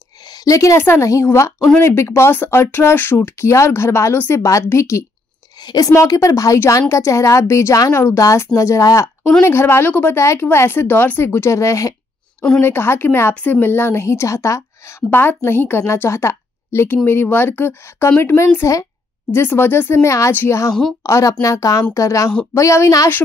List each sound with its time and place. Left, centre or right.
0.5 s a woman's voice: left
5.6 s a woman's voice: left
5.9 s a woman's voice: left
9.4 s a woman's voice: left
12.5 s a woman's voice: left
13.3 s a woman's voice: left
15.0 s a woman's voice: left
15.8 s a woman's voice: left
16.8 s a woman's voice: left
18.6 s a woman's voice: left
19.3 s a woman's voice: left